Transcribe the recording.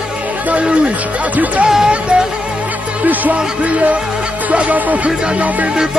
Now you reach. Happy birthday. This one for you. Ragamuffin and I'm in the.